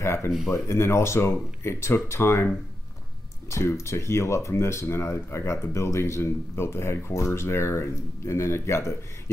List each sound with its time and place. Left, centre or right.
0.0 s speech: left